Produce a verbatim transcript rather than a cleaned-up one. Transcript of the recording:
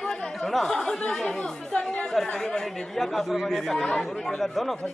सुना सर तेरी बनी डिबिया का बने गुरु चेला दोनों।